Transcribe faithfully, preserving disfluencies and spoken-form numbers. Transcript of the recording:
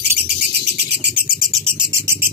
(no speech)